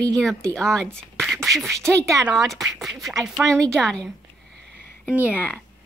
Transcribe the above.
Beating up the odds. Take that, odds. I finally got him. And yeah.